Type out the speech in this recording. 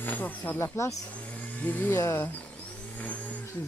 Pour faire de la place, j'ai dit,